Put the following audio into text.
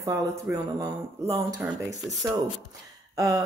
Follow through on a long-term basis. So,